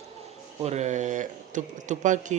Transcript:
ஒரு துப்பாக்கி.